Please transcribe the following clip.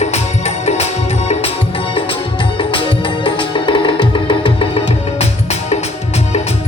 (no speech)